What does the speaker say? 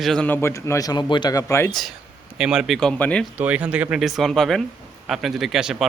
990 টাকা price MRP কোম্পানির। তো এখান থেকে আপনি ডিসকাউন্ট পাবেন আপনি যদি ক্যাশে।